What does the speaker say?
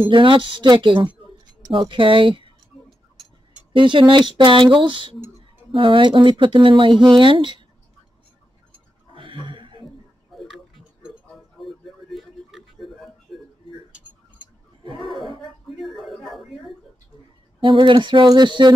They're not sticking. Okay. These are nice bangles. All right, let me put them in my hand. And we're going to throw this in.